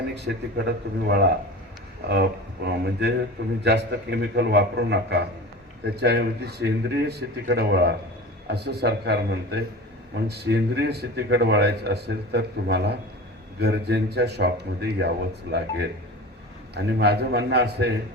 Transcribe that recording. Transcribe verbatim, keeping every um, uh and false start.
शेतीकडे तुम्ही वळा, अ, म्हणजे तुम्ही जास्त केमिकल वापरू नका, त्याच्याऐवजी सेंद्रिय शेतीकडे वळा असं सरकार म्हणते. मग सेंद्रिय शेतीकडे वळायचं असेल तर तुम्हाला गर्जेंच्या शॉपमध्ये यावंच लागेल. आणि माझं म्हणणं असं आहे.